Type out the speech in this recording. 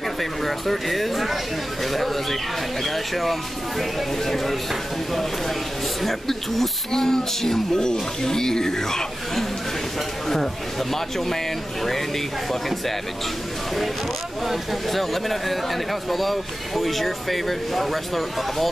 Favorite wrestler is, where the hell is he? I gotta show him. Snap into a Slim Jim, oh yeah. The Macho Man, Randy fucking Savage. So let me know in the comments below who is your favorite wrestler of all